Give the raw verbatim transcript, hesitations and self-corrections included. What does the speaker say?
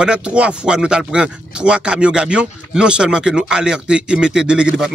Pandan twa fwa nou t al pran twa kamyon gabyon, non sèlman ke nou alète e mete delege depatmantal.